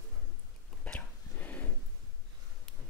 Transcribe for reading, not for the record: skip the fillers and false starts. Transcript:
Però.